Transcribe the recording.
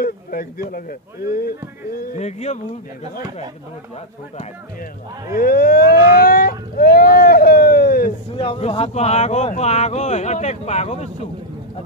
फेंक दिया लगे। देखिए भूत छोटा आदमी। बिस्सू को आगो अटैक पागो बिस्सू।